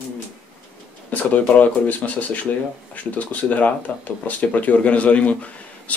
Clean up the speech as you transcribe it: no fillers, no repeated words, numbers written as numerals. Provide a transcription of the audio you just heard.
Dneska to vypadalo, jako kdyby jsme se sešli a šli to zkusit hrát a to prostě proti organizovanému.